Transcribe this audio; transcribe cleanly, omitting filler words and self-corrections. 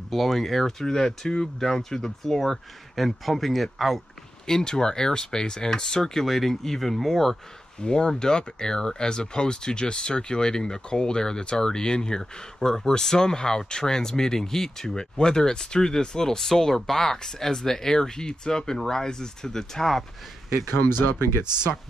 Blowing air through that tube, down through the floor, and pumping it out into our airspace and circulating even more warmed up air as opposed to just circulating the cold air that's already in here. We're somehow transmitting heat to it, whether it's through this little solar box. As the air heats up and rises to the top, it comes up and gets sucked